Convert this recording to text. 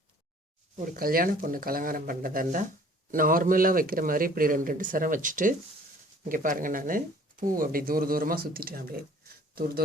ஒரு கல்யாண பொண்ணுக்கு அலங்காரம் பண்ணுறதா இருந்தால் நார்மலாக வைக்கிற மாதிரி இப்படி ரெண்டு ரெண்டு சரம் வச்சுட்டு, இங்கே பாருங்கள், நான் பூ அப்படி தூர தூரமாக சுற்றிட்டேன். அப்படியே தூர.